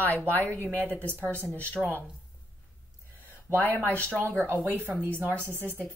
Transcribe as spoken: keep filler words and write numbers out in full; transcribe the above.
Why are you mad that this person is strong? Why am I stronger away from these narcissistic